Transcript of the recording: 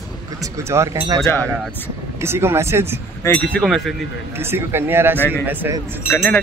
कुछ और कहना? मजा आ रहा है आज। किसी को मैसेज? नहीं, किसी को मैसेज नहीं भेजना। किसी को कन्या राशि मैसेज? कन्या।